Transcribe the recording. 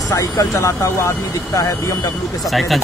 Cycle चलाता हुआ आदमी दिखता है, BMW के सपने।